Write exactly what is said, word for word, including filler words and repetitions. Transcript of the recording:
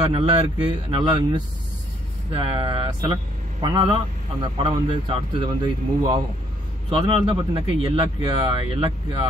நல்லா இருக்குது, நல்லா இருக்குன்னு செலக்ட் பண்ணாதான் அந்த படம் வந்து அடுத்தது வந்து இது மூவ் ஆகும். ஸோ அதனால தான் பார்த்தீங்கன்னாக்கா எல்லா எல்லா.